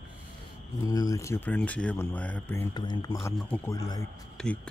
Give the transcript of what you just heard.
ये देखिए फ्रेंड्स, ये बनवाया है, पेंट वेंट मारना हो, कोई लाइट ठीक।